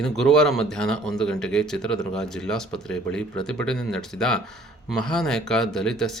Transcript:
ಇನ್ನು ಗುರುವಾರ ಮಧ್ಯಾಹ್ನ 1 ಗಂಟೆಗೆ ಚಿತ್ರದುರ್ಗ ಜಿಲ್ಲಾಸ್ಪತ್ರೆ ಬಳಿ ಪ್ರತಿಭಟನೆ ನಡೆಸಿದ ಮಹಾನಾಯಕ ದಲಿತ.